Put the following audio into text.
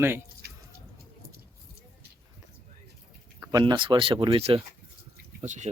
नाही, 50 वर्षापूर्वीचं असू शकतं.